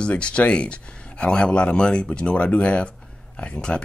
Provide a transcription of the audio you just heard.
Exchange. I don't have a lot of money, but you know what I do have? I can clap.